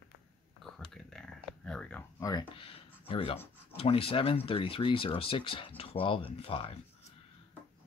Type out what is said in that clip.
Crooked there. There we go. Okay, here we go. 27, 33, 06, 12, and 5.